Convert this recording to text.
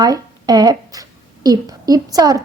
IF, if. इफचा अर्थ.